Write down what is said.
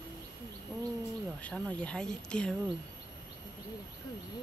Ô, giờ sao nó về hai tiêu.